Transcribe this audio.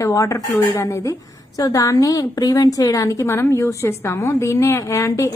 Water fluid అనేది. So దాన్ని prevent చేయడానికి మనం యూజ్ చేస్తాము. దీన్నే యాంటీ